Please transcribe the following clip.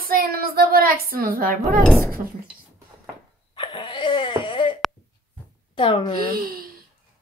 Yanımızda boraksımız var. Boraks. Tamam.